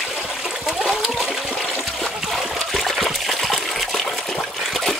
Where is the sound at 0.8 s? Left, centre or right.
Centre.